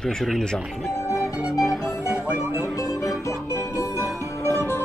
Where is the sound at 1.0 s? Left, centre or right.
Left.